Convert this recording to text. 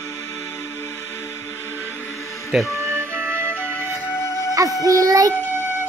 Tell. I feel like.